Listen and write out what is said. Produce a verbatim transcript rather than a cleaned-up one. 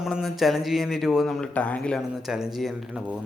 നമ്മളിന്ന് ചലഞ്ച് ചെയ്യാനായിട്ട് പോകുന്നത് നമ്മൾ ടാങ്കിലാണെന്ന് ചലഞ്ച് ചെയ്യാനായിട്ടാണ് പോകുന്നത്.